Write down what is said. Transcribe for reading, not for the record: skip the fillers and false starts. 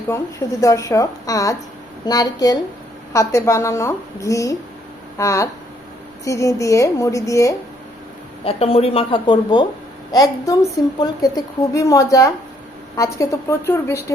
শুধু দর্শক, আজ নারকেল হাতে বানানো ঘি আর চিনি দিয়ে মুড়ি দিয়ে একটা মুড়ি মাখা করব। একদম সিম্পল, খেতে খুবই মজা। আজকে তো প্রচুর বৃষ্টি।